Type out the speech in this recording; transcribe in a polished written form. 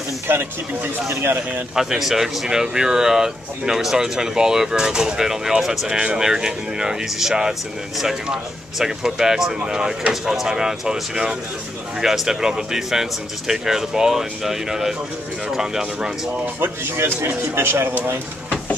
And kind of keeping things from getting out of hand. I think so, because, you know, we were, you know, we started to turn the ball over a little bit on the offensive end, and they were getting, you know, easy shots and then second putbacks, and coach called timeout and told us, you know, we got to step it up on defense and just take care of the ball and, you know, that, you know, calm down the runs. What did you guys do to keep Ish out of the lane?